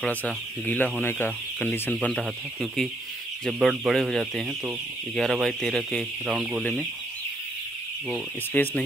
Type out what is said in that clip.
थोड़ा सा गीला होने का कंडीशन बन रहा था, क्योंकि जब बर्ड बड़े हो जाते हैं तो 11 बाई 13 के राउंड गोले में वो स्पेस नहीं।